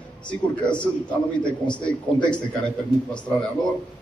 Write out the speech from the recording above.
Sigur că sunt anumite contexte care permit păstrarea lor.